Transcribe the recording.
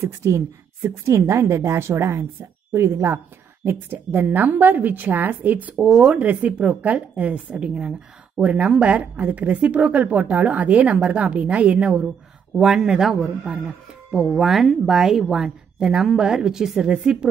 16. 16 தான் இந்த டேஷோட ஆன்சர். புரியுதுங்களா? Next, the number which has its own reciprocal is அப்படிங்கிறாங்க. ஒரு நம்பர் அதுக்கு ரெசிப்ரோக்கல் போட்டாலும் அதே நம்பர் தான் அப்படின்னா என்ன வரும்? 1 தான் வரும். பாருங்கள், இப்போ 1 by 1, the number which is